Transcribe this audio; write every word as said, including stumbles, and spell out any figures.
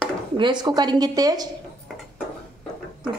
Gas को करेंगे तेज। तो।